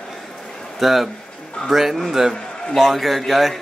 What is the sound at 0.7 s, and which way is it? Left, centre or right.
A man's voice, centre.